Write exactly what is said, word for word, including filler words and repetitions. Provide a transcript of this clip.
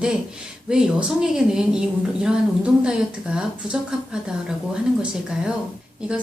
왜 여성에게는 이 이러한 운동 다이어트가 부적합하다라고 하는 것일까요? 이것은